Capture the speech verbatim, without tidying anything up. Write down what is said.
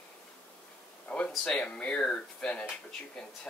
I wouldn't say a mirrored finish, but you can tell.